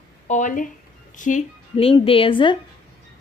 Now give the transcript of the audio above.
Olha que lindeza.